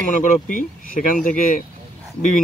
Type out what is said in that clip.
মনে করো পি, সেখান থেকে বিভিন্ন।